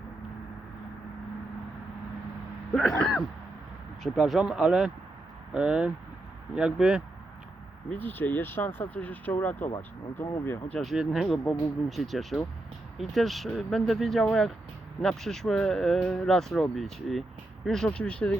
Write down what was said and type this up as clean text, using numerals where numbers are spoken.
Przepraszam, ale jakby widzicie, jest szansa coś jeszcze uratować. No to mówię, chociaż jednego bobu bym się cieszył. I też będę wiedział, jak na przyszły raz robić. I już oczywiście.